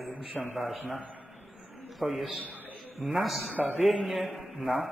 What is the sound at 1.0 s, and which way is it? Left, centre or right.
Speech, right.